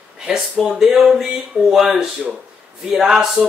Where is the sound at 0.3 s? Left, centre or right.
Centre.